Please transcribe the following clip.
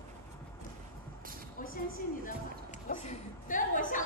我相信你的话，等我下。